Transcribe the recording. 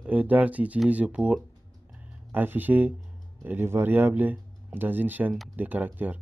Dart utilise pour afficher les variables dans une chaîne de caractères.